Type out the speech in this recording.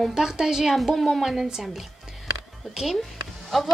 Partager un bon moment ensemble. Ok? Au revoir.